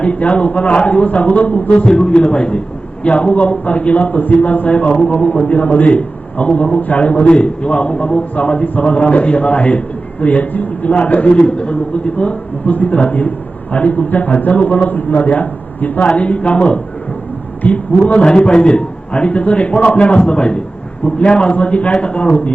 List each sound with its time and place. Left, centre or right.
0.0 s a man's voice: left
1.8 s a man's voice: centre; by 7.3 s left
7.3 s a man's voice: left
12.7 s a man's voice: left
16.0 s a man's voice: left
17.6 s a man's voice: left
18.1 s a man's voice: left